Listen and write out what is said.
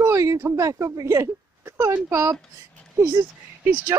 Going and come back up again. Go on, Bob. He's just.